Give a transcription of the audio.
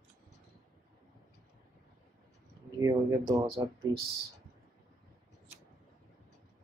ये हो गया 2020।